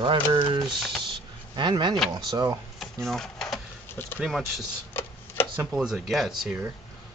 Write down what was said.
Drivers and manual. So, you know, that's pretty much as simple as it gets here.